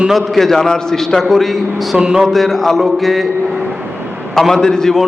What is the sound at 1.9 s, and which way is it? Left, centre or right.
Speech, centre.